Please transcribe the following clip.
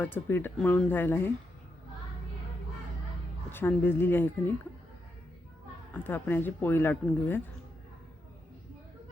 पीठ मळून जायला आहे, छान भिजलेली आहे कणिक. आता आपण याची पोळी लाटून घेऊयात.